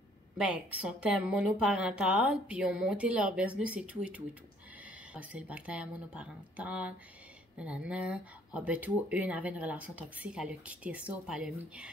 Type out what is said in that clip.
Ben, qui sont monoparentales, puis ont monté leur business et tout et tout et tout. Ah, célibataire, monoparental, nanana. Ah, ben, tout, une avait une relation toxique, elle a quitté ça, puis elle a mis.